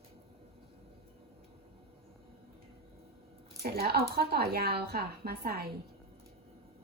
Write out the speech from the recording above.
เสร็จแล้วเอาข้อต่อยาวค่ะมาใส่